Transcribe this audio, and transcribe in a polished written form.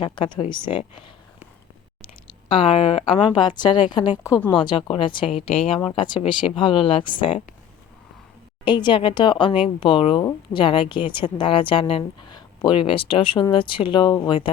সাক্ষাৎ হয়েছে। আর আমার বাচ্চারা এখানে খুব মজা করেছে, এটাই আমার কাছে বেশি ভালো লাগছে। এই জায়গাটা অনেক বড়, যারা গিয়েছেন তারা জানেন। পরিবেশটাও সুন্দর ছিল, ওয়েদার।